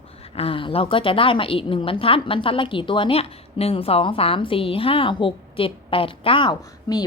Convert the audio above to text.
เราก็จะได้มาอีก 1 บรรทัด บรรทัดละกี่ตัวเนี่ย 1 2 3 4 5 6 7 8 9 มี